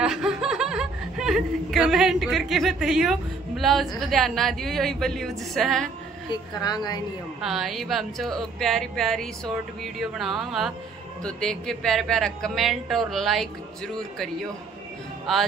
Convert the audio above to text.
Comment करके बताइयो, blouse पे ध्यान ना दियो, यही ब्लाउज से है। ठीक करांगा ही नहीं हम। हाँ, ये हम जो प्यारी प्यारी शॉर्ट वीडियो बनावांगा, तो देख के प्यारा प्यारा कमेंट और लाइक जरूर करियो। आज।